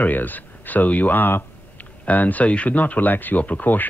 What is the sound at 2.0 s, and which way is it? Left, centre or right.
Speech, left.